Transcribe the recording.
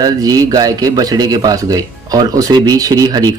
जी गाय के बछड़े के पास गए और उसे भी श्री हरि।